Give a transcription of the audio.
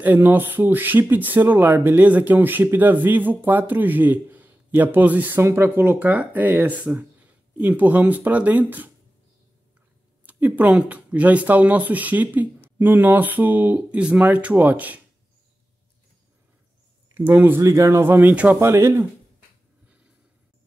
É nosso chip de celular, beleza? Que é um chip da Vivo 4G. E a posição para colocar é essa. Empurramos para dentro. E pronto, já está o nosso chip no nosso smartwatch. Vamos ligar novamente o aparelho.